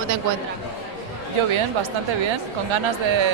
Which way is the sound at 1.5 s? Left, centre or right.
Right.